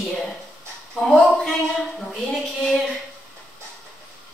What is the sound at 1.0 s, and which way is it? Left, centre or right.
A woman's voice, centre.